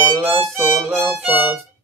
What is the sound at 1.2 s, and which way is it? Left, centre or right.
Violin, right.